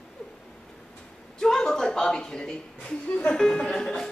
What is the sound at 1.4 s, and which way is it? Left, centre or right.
A woman's voice, centre.